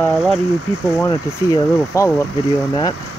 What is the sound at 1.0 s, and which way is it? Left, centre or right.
Speech, centre.